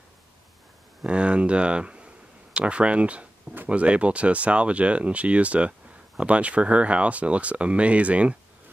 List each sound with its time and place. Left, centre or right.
1.0 s speech: right